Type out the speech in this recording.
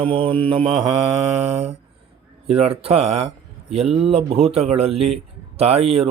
ನಮೋ ನಮಃ. ಇದರರ್ಥ ಎಲ್ಲ ಭೂತಗಳಲ್ಲಿ ತಾಯಿಯ.